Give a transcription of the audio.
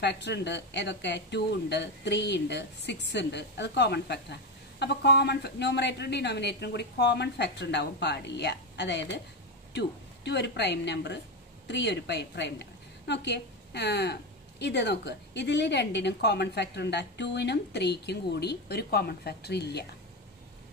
Factor ഉണ്ട്. ഏതൊക്കെ? 2 ഉണ്ട്, 3 ഉണ്ട്, 6 ഉണ്ട്. അത് കോമൺ ഫാക്ടറാണ്. അപ്പൊ കോമൺ ന്യൂമറേറ്ററും ഡിനോമിനേറ്ററും കൂടി കോമൺ ഫാക്ടർ ഉണ്ടാവും പാടില്ല. അതായത് 2 ഒരു പ്രൈം നമ്പർ, 3 ഒരു പ്രൈം നമ്പർ. നോക്കിയേ, ഇത് നോക്ക്, ഇതിൽ രണ്ടിനും കോമൺ ഫാക്ടർ ഉണ്ടാ? 2നും 3ക്കും കൂടി ഒരു കോമൺ ഫാക്ടർ ഇല്ല.